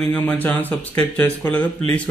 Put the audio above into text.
ఇంకా మన channel subscribe చేసుకోలేదో please.